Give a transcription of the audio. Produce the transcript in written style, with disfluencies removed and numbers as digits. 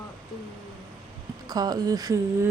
คออือหื